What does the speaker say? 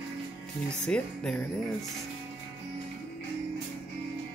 Can you see it? There it is.